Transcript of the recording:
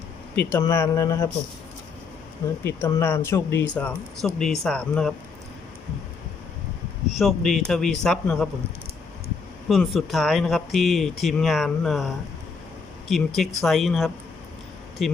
ปิดตำนานแล้วนะครับผม ปิดตำนานโชคดีสามโชคดีสามนะครับ โชคดีทวีทรัพย์นะครับผม รุ่นสุดท้ายนะครับที่ทีมงาน กิมเจ็กไซนะครับ ทีม